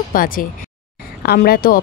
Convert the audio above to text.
বাজে। আমরা তো।